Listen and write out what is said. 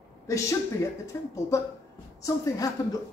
They should be at the temple, but something happened.